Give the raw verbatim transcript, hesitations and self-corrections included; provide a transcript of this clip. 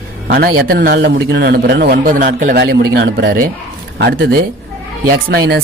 ஆனால் எத்தனை நாளில் முடிக்கணும்னு அனுப்புறாருன்னு ஒன்பது நாட்களில் வேலையை முடிக்கணும்னு அனுப்புறாரு. அடுத்தது எக்ஸ் மைனஸ்.